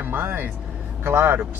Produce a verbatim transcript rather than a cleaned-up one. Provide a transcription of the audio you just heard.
Mais, claro,